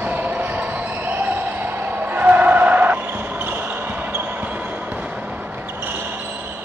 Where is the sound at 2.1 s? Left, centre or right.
Right.